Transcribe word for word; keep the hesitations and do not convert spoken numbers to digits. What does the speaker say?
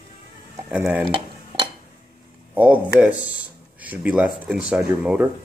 And then all this should be left inside your motor.